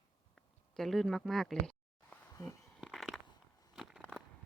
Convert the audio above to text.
จะลื่นมากๆเลย